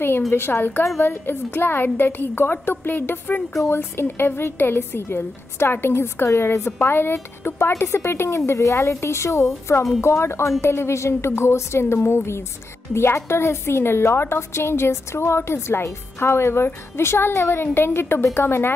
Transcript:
Fame Vishal Karwal is glad that he got to play different roles in every teleserial, starting his career as a pilot to participating in the reality show From God on television to Ghost in the movies. The actor has seen a lot of changes throughout his life. However, Vishal never intended to become an